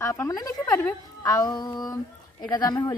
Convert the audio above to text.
ଆପଣମାନେ ଦେଖିପାରିବେ। ଆଉ ଏଇଟା ତ ଆମେ ହୋଲି।